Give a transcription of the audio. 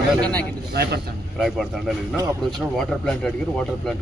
రాయపాడు తండాలు వెళ్ళినాం. అప్పుడు వచ్చిన వాటర్ ప్లాంట్ అడిగారు, వాటర్ ప్లాంట్.